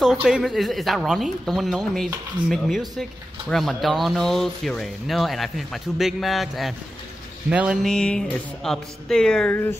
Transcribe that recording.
So famous. Is that Ronnie? The one and only made make music? We're at McDonald's, you already know. And I finished my 2 Big Macs, and Melanie is upstairs.